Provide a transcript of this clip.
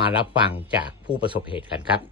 มารับฟังจากผู้ประสบเหตุกันครับ